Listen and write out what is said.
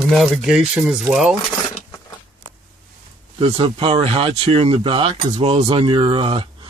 Navigation as well. Does have power hatch here in the back, as well as on your